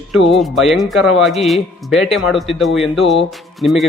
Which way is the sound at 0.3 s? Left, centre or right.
Centre.